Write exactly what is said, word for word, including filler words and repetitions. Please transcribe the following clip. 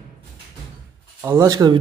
Allah aşkına bir